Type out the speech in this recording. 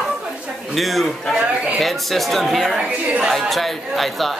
New head system here. I thought,